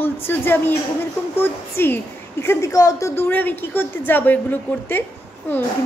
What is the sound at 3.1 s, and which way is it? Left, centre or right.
A woman's voice, left.